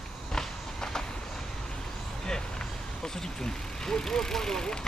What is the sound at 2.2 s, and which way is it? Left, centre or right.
Vehicle, centre.